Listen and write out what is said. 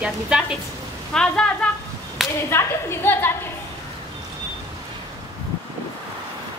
मी जातेच. हा जा जा. नाही, जातेच मी ग, जातेच.